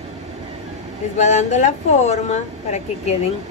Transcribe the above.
Les va dando la forma para que queden.